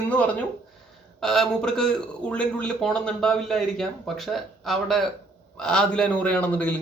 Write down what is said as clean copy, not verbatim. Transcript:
എന്ന് പറഞ്ഞു. മൂപ്പർക്ക് ഉള്ളിന്റെ ഉള്ളിൽ പോണമെന്നുണ്ടാവില്ലായിരിക്കാം. പക്ഷെ അവിടെ ആദില നൂറയാണെന്നുണ്ടെങ്കിലും.